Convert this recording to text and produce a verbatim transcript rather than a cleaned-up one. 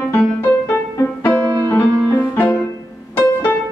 (no speech)